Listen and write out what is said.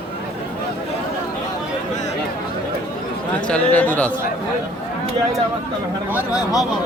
4 litre দুধ আছে।